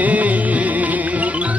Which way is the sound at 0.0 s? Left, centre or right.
Right.